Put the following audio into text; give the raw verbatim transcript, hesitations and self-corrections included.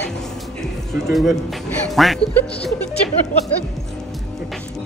苏州问。苏州文。